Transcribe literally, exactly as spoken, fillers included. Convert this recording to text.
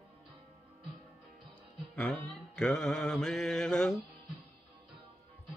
I'm coming up.